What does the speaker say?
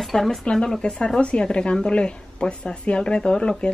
Estar mezclando lo que es arroz y agregándole pues así alrededor lo que es.